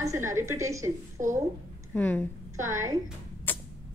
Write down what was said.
Repetition. 4, 5.